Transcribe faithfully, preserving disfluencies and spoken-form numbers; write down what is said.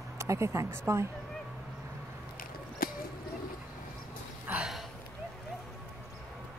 Okay, thanks, bye.